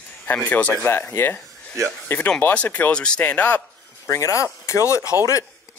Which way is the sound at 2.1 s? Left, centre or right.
Left.